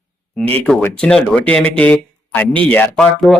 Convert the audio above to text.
నీకు వచ్చిన లోటేమిటి? అన్ని ఏర్పాట్లు.